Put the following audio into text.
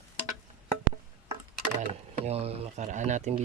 Yan, yung nakaraan natin.